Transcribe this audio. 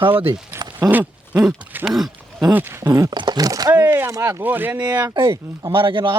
ખાવા દે. એ આમ આ ગોર એને. એ અમારા જેનો.